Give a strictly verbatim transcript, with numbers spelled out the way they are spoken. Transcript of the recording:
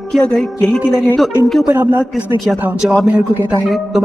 कि अगर यही किलर है तो इनके ऊपर हमला किसने किया था। जवाब में हरको कहता है, तुम।